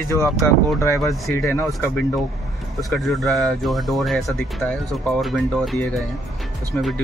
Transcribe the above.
जो आपका को ड्राइवर सीट है ना, उसका विंडो, उसका जो डोर है ऐसा दिखता है, उसको पावर विंडो दिए गए हैं, उसमें भी।